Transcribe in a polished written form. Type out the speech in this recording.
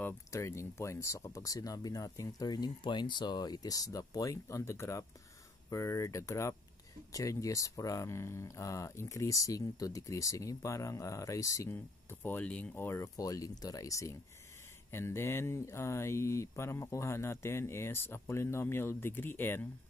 Of turning point. So kapag sinabi nating turning point, so it is the point on the graph where the graph changes from increasing to decreasing, yung parang rising to falling or falling to rising. And then para makuha natin is a polynomial degree n.